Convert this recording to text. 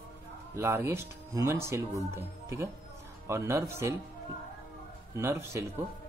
Largest human cell बोलते हैं, ठीक है। और नर्व सेल को